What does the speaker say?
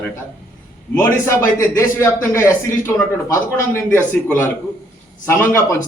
మోడీ సాబ్ అయితే దేశవ్యాప్తంగా ఎస్సీ లిస్టులో ఉన్నటువంటి 1108 ఎస్సీ కులాలకు సమంగా పంచుతారు.